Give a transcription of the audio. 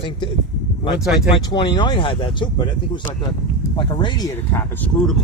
Think that my 29 had that too, but I think it was like a radiator cap. It screwed.